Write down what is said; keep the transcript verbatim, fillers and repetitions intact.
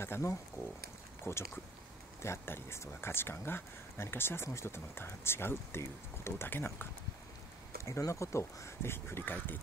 のこう硬直であったりですとか、価値観が何かしらその人との違うっていうことだけなのか、いろんなことをぜひ振り返っていた